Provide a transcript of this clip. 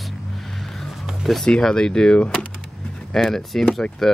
To see how they do, and it seems like the